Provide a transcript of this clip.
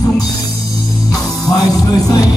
Vài sợi dây.